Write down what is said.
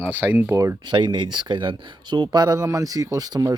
signboard, signage, kanyan. So, para naman si customer